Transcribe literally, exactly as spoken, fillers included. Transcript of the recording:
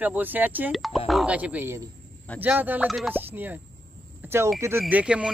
বসে আছে, ওর কাছে পেয়ে যাবি। যা তাহলে দেবাশিস নিয়ে আয়। আচ্ছা, ওকে তো দেখে মনে।